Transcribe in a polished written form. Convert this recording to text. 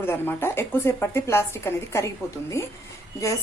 అనమాట. ఎక్కువసేపు పడితే ప్లాస్టిక్ అనేది కరిగిపోతుంది. జస్ట్.